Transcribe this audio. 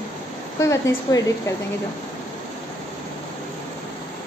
कोई बात नहीं, इसको एडिट कर देंगे जो।